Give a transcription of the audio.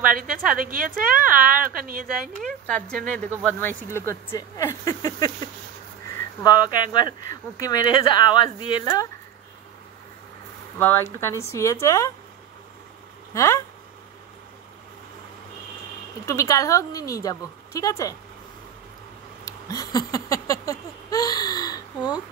বাড়িতে ছাদে গিয়েছে আর ওকে নিয়ে যায়নি, তার জন্য দেখো বদমাইশিগুলো করছে। বাবাকে একবার উঁকি মেরে আওয়াজ দিয়ে এলো, বাবা একটুখানি শুয়েছে। হ্যাঁ, একটু বিকাল হোক নিয়ে যাব, ঠিক আছে?